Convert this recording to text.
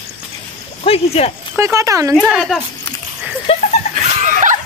खोइ खिचेर। खोइ कता हुनुहुन्छ?